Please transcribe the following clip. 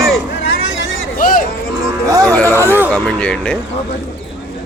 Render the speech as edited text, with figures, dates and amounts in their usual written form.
ఎలా ఉన్నాయో కామెంట్ చేయండి.